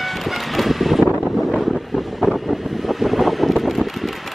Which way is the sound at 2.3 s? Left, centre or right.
Centre.